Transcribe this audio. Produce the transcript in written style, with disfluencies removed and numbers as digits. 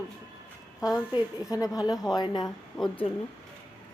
সাধারণত এখানে ভালো হয় না ওর জন্য।